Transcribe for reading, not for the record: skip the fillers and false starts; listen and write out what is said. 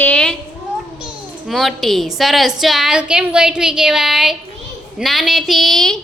મોટી. સરસ. જો, આ કેમ ગોઠવી કહેવાય? નાનેથી.